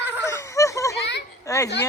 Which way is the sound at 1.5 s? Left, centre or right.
Centre.